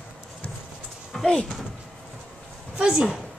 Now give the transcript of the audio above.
Hey, Fuzzy.